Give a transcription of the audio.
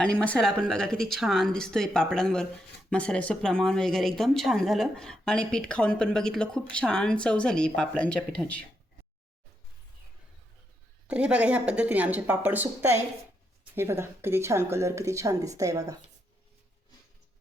आणि मसाला पण बघा किती छान दिसतोय पापडांवर. मसाल्याचं प्रमाण वगैरे एकदम छान झालं आणि पीठ खाऊन पण बघितलं, खूप छान चव झाली पापडांच्या पिठाची. तर हे बघा, ह्या पद्धतीने आमचे पापड सुकत आहे. हे बघा किती छान कलर, किती छान दिसतंय बघा.